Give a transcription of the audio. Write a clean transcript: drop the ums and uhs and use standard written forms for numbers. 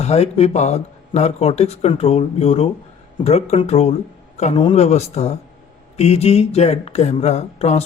सहायक विभाग narcotics control bureau, drug control, कानून व्यवस्था, PGZ camera,